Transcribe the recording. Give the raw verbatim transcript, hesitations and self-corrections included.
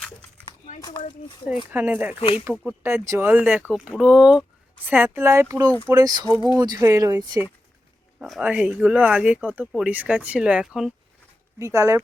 তো এখানে দেখো, এই পুকুরটার জল দেখো, পুরো স্যাঁতলায় পুরো উপরে সবুজ হয়ে রয়েছে। আর এইগুলো আগে কত পরিষ্কার ছিল, এখন বিকালের।